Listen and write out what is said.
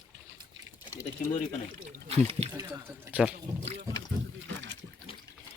इथं चिंबोरी पण आहे. चल.